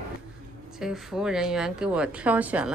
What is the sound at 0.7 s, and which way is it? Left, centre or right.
Speech, centre.